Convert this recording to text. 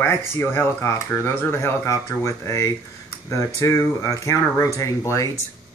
Coaxial helicopter, those are the helicopter with the two counter-rotating blades.